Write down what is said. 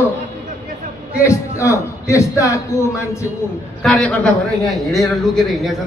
त्यस्ताको मान्छे ऊ कार्यकर्ता भएर यहाँ हिँडेर लुकेर हिँडेका छन्।